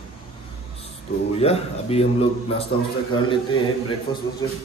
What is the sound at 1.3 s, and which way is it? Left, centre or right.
Speech, left.